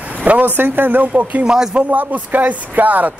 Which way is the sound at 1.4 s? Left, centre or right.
Centre.